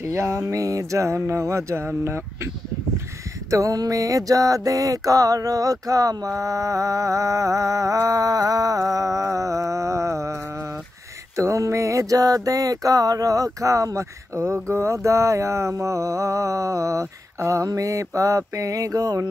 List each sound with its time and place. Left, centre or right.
0.0 s music: right
0.4 s music: right
3.4 s mantra: right